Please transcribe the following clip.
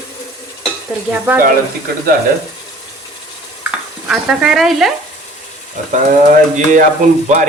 तर घ्या बाजूला. काळं तिखट झालं. आता काय राहिलं? आता जे आपण बारीक.